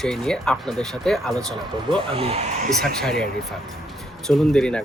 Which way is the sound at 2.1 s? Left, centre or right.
Right.